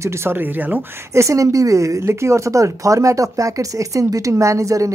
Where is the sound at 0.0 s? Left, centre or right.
Right.